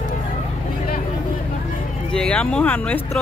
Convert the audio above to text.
Llegamos a nuestro